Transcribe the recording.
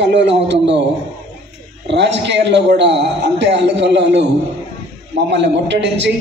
కల్లోలం అవుతుందో రాజకీయాల్లో కూడా అంతే అల్లకల్లోలు మమ్మల్ని ముట్టడించి.